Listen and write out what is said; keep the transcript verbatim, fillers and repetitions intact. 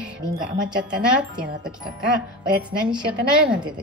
リンゴ余っちゃったなっていうような時とか、おやつ何しようかななんていう。